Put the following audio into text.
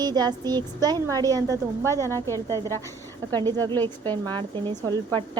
ಜಾಸ್ತಿ ಎಕ್ಸ್ಪ್ಲೈನ್ ಮಾಡಿ ಅಂತ ತುಂಬ ಜನ ಕೇಳ್ತಾ ಇದ್ದೀರಾ. ಖಂಡಿತವಾಗ್ಲೂ ಎಕ್ಸ್ಪ್ಲೈನ್ ಮಾಡ್ತೀನಿ. ಸ್ವಲ್ಪ.